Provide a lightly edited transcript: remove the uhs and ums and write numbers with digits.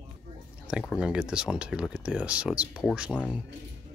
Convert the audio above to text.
I think we're going to get this one too. Look at this. So it's porcelain.